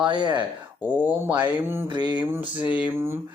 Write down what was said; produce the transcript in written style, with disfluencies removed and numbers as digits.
Om I'm cream ஸ்ரீம்.